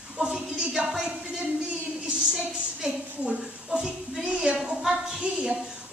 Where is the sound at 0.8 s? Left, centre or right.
Centre.